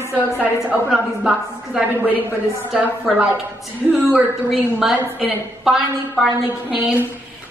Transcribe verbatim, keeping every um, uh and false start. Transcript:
I'm so excited to open all these boxes because I've been waiting for this stuff for like two or three months and it finally, finally came.